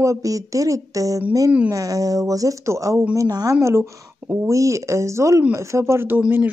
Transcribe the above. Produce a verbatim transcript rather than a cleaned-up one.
بيطرد من وظيفته أو من عمله وظلم، فبرضه من.